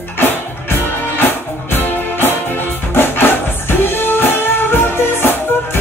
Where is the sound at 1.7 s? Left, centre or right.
Left.